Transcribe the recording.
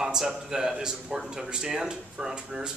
Concept that is important to understand for entrepreneurs.